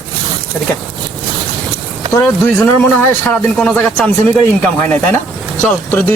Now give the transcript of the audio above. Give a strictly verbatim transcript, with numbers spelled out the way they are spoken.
এদিকে আয়। তোর দুইজনের মনে হয় সারাদিন কোনো জায়গায় চামচামি করে ইনকাম হয় নাই, তাই না? চল, তোর দুই।